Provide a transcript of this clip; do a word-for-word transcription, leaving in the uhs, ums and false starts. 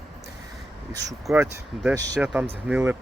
І шукати, де ще там згниле.